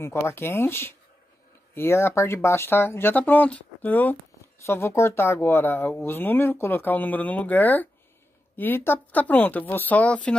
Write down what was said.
Com cola quente. E a parte de baixo já tá pronto, entendeu? Só vou cortar agora os números, colocar o número no lugar. E tá pronto. Eu vou só finalizar.